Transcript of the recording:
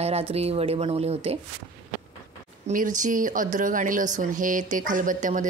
रात्री वडे बनवले होते. मिरची, अद्रक आणि लसूण हे ते खलबत्त्यामध्ये.